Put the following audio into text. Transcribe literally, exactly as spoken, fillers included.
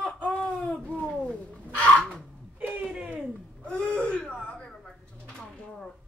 Uh-uh, bro. Aiden.